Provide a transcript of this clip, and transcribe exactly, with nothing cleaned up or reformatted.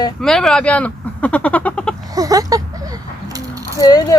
Merhaba Rabia Hanım. Söyle.